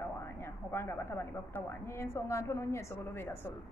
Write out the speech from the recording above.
Bakutawaanya oba nga abatabani bakutawaanya, eyo ensonga ntono nnyo esobola obeera solved.